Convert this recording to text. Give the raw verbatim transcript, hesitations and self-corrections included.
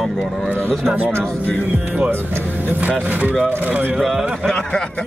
Going on right now. This is my mom used to do. What? Pass the food out. Oh, yeah.